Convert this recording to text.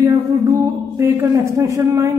We have to take an extension line.